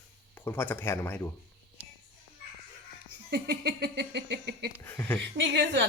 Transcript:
คุณพ่อจะแพนออกมาให้ดู นี่คือส่วน